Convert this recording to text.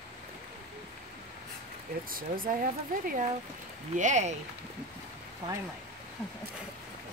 It shows I have a video. Yay! Finally.